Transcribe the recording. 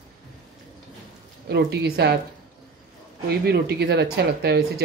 रोटी के साथ, कोई भी रोटी के साथ अच्छा लगता है वैसे।